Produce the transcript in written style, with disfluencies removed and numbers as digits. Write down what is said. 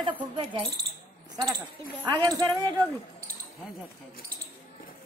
तो खूब जाई सरक आगे उसर में डोगरी।